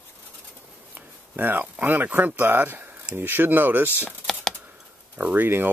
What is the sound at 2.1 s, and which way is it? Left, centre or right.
Speech, right.